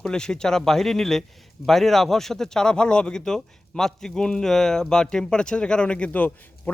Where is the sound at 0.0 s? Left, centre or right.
Centre.